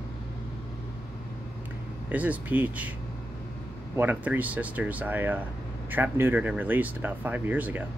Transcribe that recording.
This is Peach, one of three sisters I trapped, neutered, and released about 5 years ago.